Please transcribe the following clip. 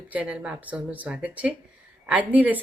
ચેનલમાં આપ સૌનું સ્વાગત છે. આજની રેસીપી.